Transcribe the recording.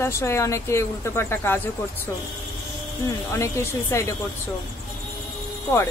হয়ে অনেকে উল্টোপাল্টা কাজও করছো, অনেকে সুইসাইডও করছো, করে।